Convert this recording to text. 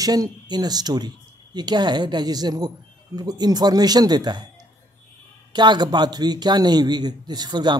In a story. ये क्या है? डाइजेसिस हमको इंफॉर्मेशन देता है, क्या बात हुई, क्या नहीं हुई। जैसे फॉर एग्जाम्पल।